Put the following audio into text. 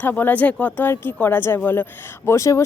বলা যায়, কত আর কি করা যায় বলো। বসে বসে।